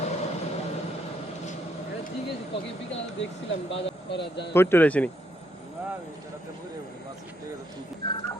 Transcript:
কইতে রয়েছে নি?